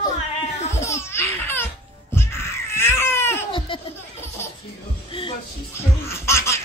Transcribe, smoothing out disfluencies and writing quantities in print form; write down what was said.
But she's crazy.